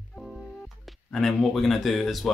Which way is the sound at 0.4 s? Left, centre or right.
Centre.